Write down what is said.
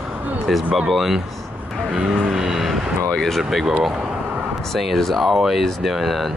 It's bubbling. Oh, look, there's a big bubble. This thing is just always doing that.